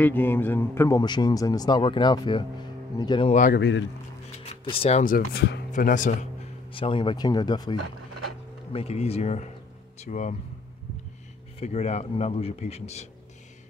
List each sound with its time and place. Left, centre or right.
0.0 s a man's voice: centre; by 3.5 s left
3.5 s speech: left
4.6 s speech: left
6.7 s a man's voice: left
8.7 s a man's voice: left
11.6 s a man's voice: left